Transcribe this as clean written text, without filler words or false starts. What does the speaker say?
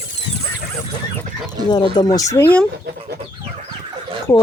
Зараз дамо свиням.